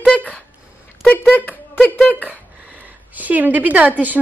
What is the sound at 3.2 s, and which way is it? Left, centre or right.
Speech, right.